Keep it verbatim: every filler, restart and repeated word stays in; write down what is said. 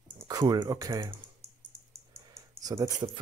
Cool, okay. So that's the